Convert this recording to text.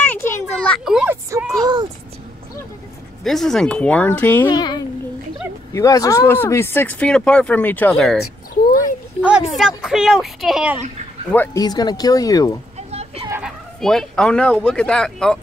Quarantine's a lot. Ooh, it's so cold. It's so cold. This isn't quarantine. You guys are supposed to be 6 feet apart from each other. It's cold. Oh, I'm so close to him. What? He's going to kill you. What? Oh no, look at that. Oh.